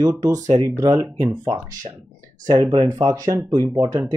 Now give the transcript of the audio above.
Due to cerebral infarction. Cerebral infarction, two important things.